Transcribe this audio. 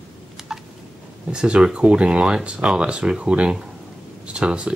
It says a recording light. Oh, that's a recording to tell us that